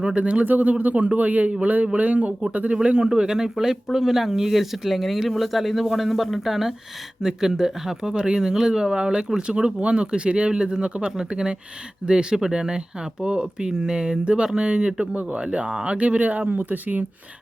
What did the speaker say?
നിങ്ങളിതൊക്കെ ഒന്ന് ഇവിടുന്ന് കൊണ്ടുപോയി, ഇവളെയും കൂട്ടത്തിൽ ഇവളെയും കൊണ്ടുപോയി. കാരണം ഇവളെ ഇപ്പോഴും ഇവനെ അംഗീകരിച്ചിട്ടില്ല. എങ്ങനെയെങ്കിലും ഇവളെ തലേന്ന് പോകണമെന്ന് പറഞ്ഞിട്ടാണ് നിൽക്കുന്നത്. അപ്പോൾ പറയും, നിങ്ങൾ അവളെ വിളിച്ചും കൂടെ പോകാൻ നോക്ക്, ശരിയാവില്ല ഇതെന്നൊക്കെ പറഞ്ഞിട്ടിങ്ങനെ ദേഷ്യപ്പെടുകയാണേ. അപ്പോൾ പിന്നെ എന്ത് പറഞ്ഞു കഴിഞ്ഞിട്ടും ആകെ ഇവർ ആ മുത്തശ്ശിയും.